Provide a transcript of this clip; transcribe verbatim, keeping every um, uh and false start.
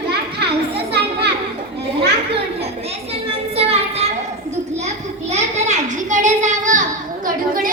खालसा साठा, राखून ठेवते सर्वांचा वाटा. दुखलं फुकलं तर आजीकडे जावं, कडूकडे.